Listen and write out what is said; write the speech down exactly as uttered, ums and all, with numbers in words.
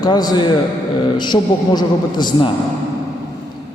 Показує, що Бог може робити з нами.